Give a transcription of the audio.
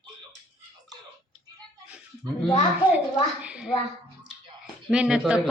વાહ ભાઈ વાહ વાહ. મહેનત તો.